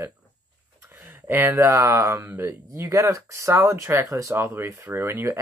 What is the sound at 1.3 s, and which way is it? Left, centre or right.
Speech, right.